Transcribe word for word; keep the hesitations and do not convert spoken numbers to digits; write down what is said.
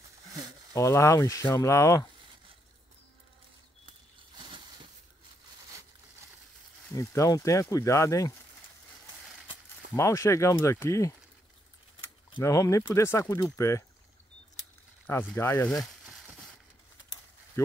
Ó lá o enxame lá, ó. Então tenha cuidado, hein? Mal chegamos aqui, não vamos nem poder sacudir o pé. As gaias, né?